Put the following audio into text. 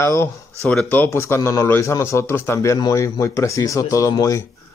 Sobre todo pues cuando nos lo hizo a nosotros también muy, muy preciso, todo muy,